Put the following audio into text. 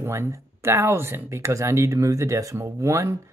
1,000, because I need to move the decimal one